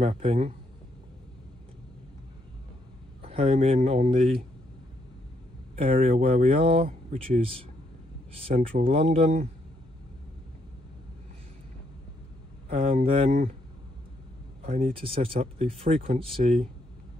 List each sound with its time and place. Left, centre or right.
0.0 s speech: centre
3.2 s speech: centre
5.8 s speech: centre
8.5 s speech: right
12.6 s speech: right
14.6 s speech: centre